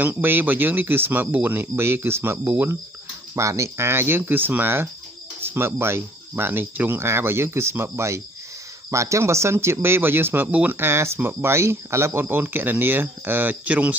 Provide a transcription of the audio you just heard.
B របស់យើងនេះគឺស្មើ4នេះ B គឺស្មើ4បាទនេះ A យើងគឺស្មើ3បាទនេះជ្រុង A របស់យើងគឺស្មើ3បាទអញ្ចឹងបើសិនជា B របស់យើងស្មើ4 A ស្មើ3ឥឡូវបងប្អូនគណនាជ្រុង។